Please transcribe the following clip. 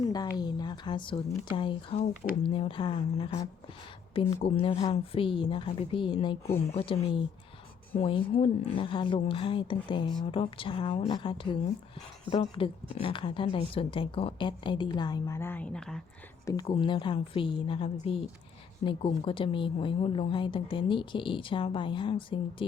ใดนะคะสนใจเข้ากลุ่มแนวทางนะคะ เป็นกลุ่มแนวทางฟรีนะคะพี่ๆในกลุ่มก็จะมี หวยหุ้นนะคะ ลงให้ตั้งแต่รอบเช้านะคะถึง รอบดึกนะคะ ท่านใดสนใจก็ add ID Line มาได้นะคะ เป็นกลุ่มแนวทางฟรีนะคะพี่ๆ ในกลุ่มก็จะมีหวยหุ้นลงให้ตั้งแต่นิเคอิเช้าบ่ายห้างเซ็งจี